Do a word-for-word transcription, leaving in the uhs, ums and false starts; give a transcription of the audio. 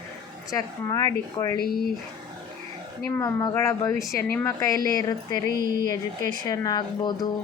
Check ಮಾಡಿಕೊಳ್ಳಿ. ನಿಮ್ಮ ಮಗಳ ಭವಿಷ್ಯ ನಿಮ್ಮ ಕೈಯಲ್ಲೇ ಇರುತ್ತೆ ರೀ. ಎಜುಕೇಷನ್ ಆಗ್ಬೋದು.